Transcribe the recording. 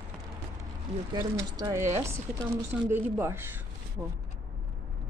E eu quero mostrar essa que eu tava mostrando desde baixo, ó.